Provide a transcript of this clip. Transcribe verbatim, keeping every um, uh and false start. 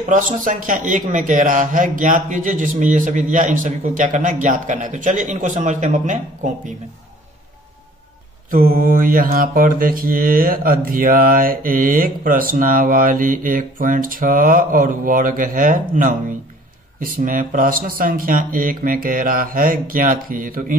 प्रश्न संख्या एक में कह रहा है ज्ञात कीजिए, जिसमें ये सभी दिया, इन सभी को क्या करना है, ज्ञात करना है। तो चलिए इनको समझते हैं हम अपने कॉपी में। तो यहाँ पर देखिए अध्याय एक प्रश्नावली एक पॉइंट छह और वर्ग है नौवीं। इसमें प्रश्न संख्या एक में कह रहा है ज्ञात कीजिए। तो इन।